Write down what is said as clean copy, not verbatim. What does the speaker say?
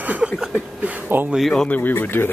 Only we would do that.